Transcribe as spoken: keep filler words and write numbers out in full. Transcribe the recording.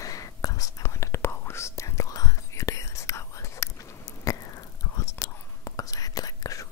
because I wanted to post, and the last few days I was I wasn't home because I had like a shoot.